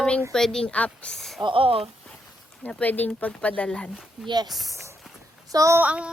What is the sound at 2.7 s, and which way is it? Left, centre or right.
Speech, left.